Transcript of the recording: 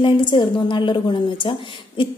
ചേർന്ന് വന്നാലുള്ളൊരു ഗുണം എന്ന് വെച്ചാൽ.